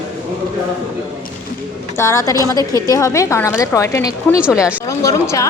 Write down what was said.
তাড়াতাড়ি আমাদের খেতে হবে, কারণ আমাদের টয় ট্রেন এক্ষুনি চলে আসে। গরম গরম চা।